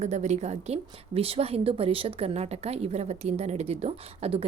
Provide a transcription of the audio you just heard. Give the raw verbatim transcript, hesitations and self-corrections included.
ವರ್ಗದವರಿಗಾಗಿ ವಿಶ್ವ ಹಿಂದೂ ಪರಿಷತ್ ಕರ್ನಾಟಕ ಇವರ ವತಿಯಿಂದ ನಡೆದಿದ್ದು ಅದು.